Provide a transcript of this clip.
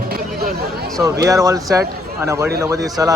So we are all set અને વડીલો બધી સલાહ.